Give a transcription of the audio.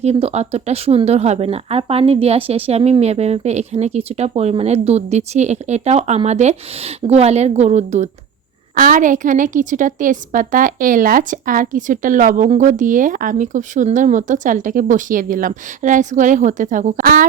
কিন্তু অতটা সুন্দর হবে না। আর পানি দেওয়া শেষে আমি মেপে মেপে এখানে কিছুটা পরিমাণে দুধ দিচ্ছি, এটাও আমাদের গোয়ালের গরুর দুধ। আর এখানে কিছুটা তেজপাতা, এলাচ আর কিছুটা লবঙ্গ দিয়ে আমি খুব সুন্দর মতো চালটাকে বসিয়ে দিলাম। রাইস কুকারে হতে থাকুক। আর